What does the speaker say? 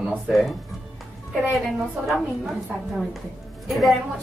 No sé. Creer en nosotras mismas. Exactamente. Y tener mucha